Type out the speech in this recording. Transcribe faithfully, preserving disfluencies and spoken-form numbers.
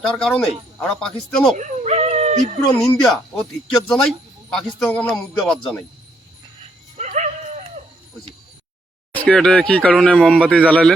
তার কারণে আমরা পাকিস্তানও তীব্র নিন্দা ও ধিক্কার জানাই, পাকিস্তানকে আমরা মুর্দাবাদ জানাই। আজকে এটা কি কারণে মোমবাতি জ্বালালেন?